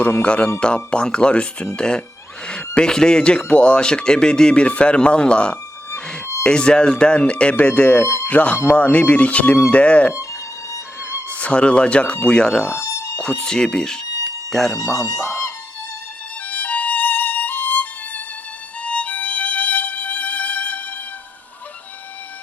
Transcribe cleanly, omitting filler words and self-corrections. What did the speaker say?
Garında, banklar üstünde bekleyecek bu aşık ebedi bir fermanla. Ezelden ebede rahmani bir iklimde sarılacak bu yara kutsi bir dermanla.